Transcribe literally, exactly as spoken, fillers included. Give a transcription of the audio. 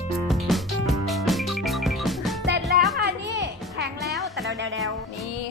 เสร็จแล้วค่ะนี่แข็งแล้วแต่เดวๆนี่